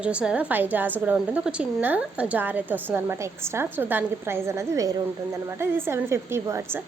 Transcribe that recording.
చూస్తున్నారు కదా, 5 జార్స్ కూడా ఉంటుంది. ఒక చిన్న జార్ అయితే వస్తుంది అనమాట ఎక్స్ట్రా. సో దానికి ప్రైస్ అనేది వేరే ఉంటుంది అనమాట. ఇది 750 వర్డ్స్.